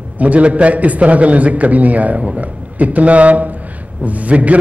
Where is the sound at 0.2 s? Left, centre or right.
Right.